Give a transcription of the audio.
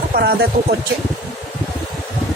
Parada itong kotse.